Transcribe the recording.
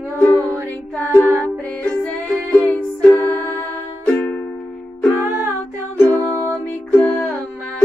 Senhor, em tua presença, ao teu nome clamarei.